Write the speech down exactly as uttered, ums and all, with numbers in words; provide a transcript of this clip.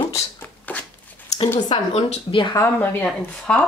Interessant. Und wir haben mal wieder ein Farb.